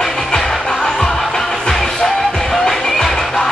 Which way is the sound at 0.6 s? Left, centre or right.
Left.